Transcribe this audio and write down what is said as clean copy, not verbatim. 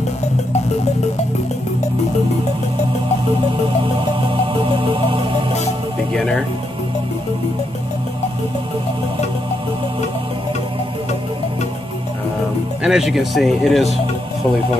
Beginner. And as you can see, it is fully functional.